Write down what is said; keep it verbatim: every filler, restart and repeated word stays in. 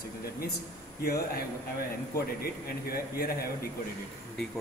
Signal. That means here I have, I have encoded it and here, here I have decoded it. Decoded.